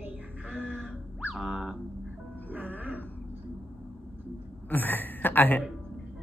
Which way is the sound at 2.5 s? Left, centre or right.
Right.